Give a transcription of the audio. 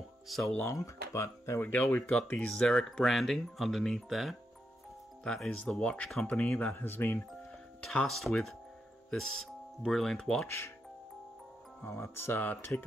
so long, but there we go. We've got the Zerek branding underneath there. That is the watch company that has been tasked with this brilliant watch. Well, let's take